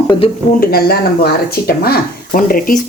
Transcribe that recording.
வந்து பூண்டு நல்லா நம்ம அரைச்சிட்டோமா, 1.5 டீஸ்பூன்.